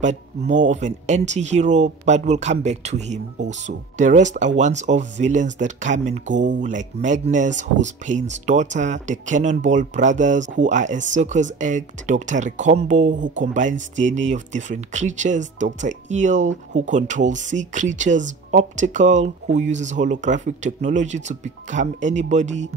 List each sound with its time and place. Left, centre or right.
0.0 s speech: right